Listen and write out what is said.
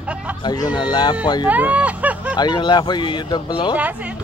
Are you gonna laugh while you're doing? Are you gonna laugh while you eat the balut?